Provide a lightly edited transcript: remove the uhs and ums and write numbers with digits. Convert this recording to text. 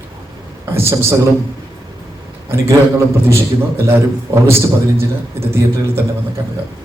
ആശംസകളും അനുഗ്രഹങ്ങളും പ്രതീക്ഷിക്കുന്നു. എല്ലാവരും ഓഗസ്റ്റ് 15-ന് ഇത് തിയേറ്ററിൽ തന്നെ വന്ന് കാണുക.